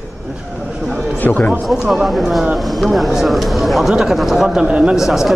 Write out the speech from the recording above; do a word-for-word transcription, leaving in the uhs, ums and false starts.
شكرا. أخرى بعد ما قدموا يعني حضرتك هتتقدم إلى المجلس العسكري.